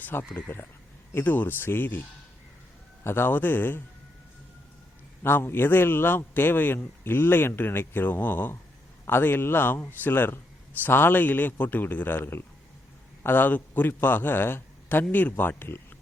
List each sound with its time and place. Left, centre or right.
0.0 s a man's voice: left
5.2 s a man's voice: left